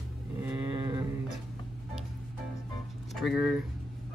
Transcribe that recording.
And trigger.